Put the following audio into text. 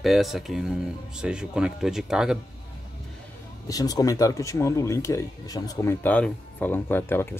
Peça que não seja o conector de carga, deixa nos comentários que eu te mando o link aí. Deixa nos comentários falando qual é a tela que